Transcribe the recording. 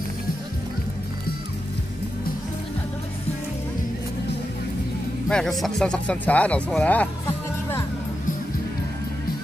Mai saksan saksan cha, na·songara.